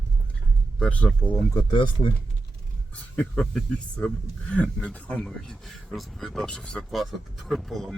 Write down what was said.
Перша поломка Тесли. Усміхаюся, бо недавно розповідав, що все класно, тепер поламав.